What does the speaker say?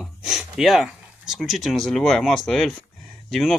Я исключительно заливаю масло Эльф.